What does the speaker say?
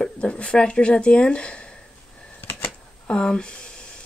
The refractors at the end.